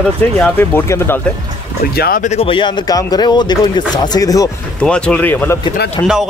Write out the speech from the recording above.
मदद से यहाँ पे बोट के अंदर डालते हैं। और यहाँ पे देखो भैया अंदर काम कर रहे हैं, वो देखो इनके सांसें देखो धुआं छोड़ रही है, मतलब कितना ठंडा होगा।